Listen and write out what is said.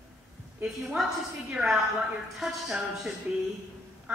If you want to figure out what your touchstone should be,